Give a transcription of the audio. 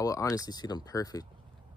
I would honestly see them perfect.